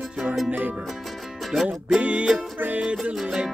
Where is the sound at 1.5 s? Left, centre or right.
Centre.